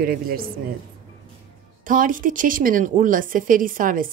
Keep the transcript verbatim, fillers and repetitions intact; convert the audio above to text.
Görebilirsiniz. Tarihte Çeşme'nin Urla, Seferihisar ve